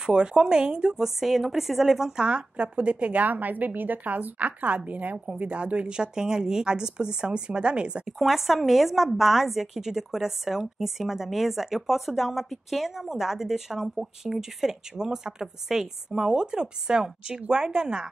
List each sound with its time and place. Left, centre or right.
0.0 s a woman's voice: centre
1.0 s speech: centre; by 8.1 s right
8.5 s a woman's voice: centre